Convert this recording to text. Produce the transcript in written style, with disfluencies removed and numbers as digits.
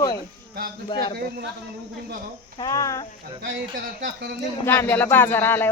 होय. बर बर. हा. कांद्याला बाजार आलाय.